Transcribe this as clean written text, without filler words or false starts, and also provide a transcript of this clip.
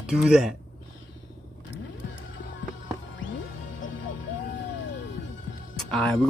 Do that. Alright, we're